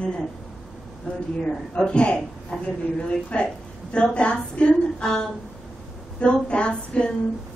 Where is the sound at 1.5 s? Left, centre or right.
Centre.